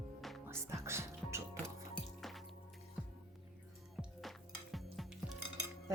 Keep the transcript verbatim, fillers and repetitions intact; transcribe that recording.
Ось так чудово.